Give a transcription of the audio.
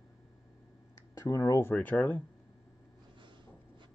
Two in a row for you, Charlie.